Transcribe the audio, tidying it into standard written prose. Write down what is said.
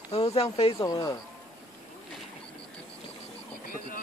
它都这样飞走了。